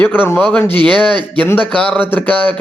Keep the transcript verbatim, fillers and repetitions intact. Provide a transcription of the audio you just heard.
இயக்குனர் மோகன்ஜியை எந்த காரணத்திற்காக?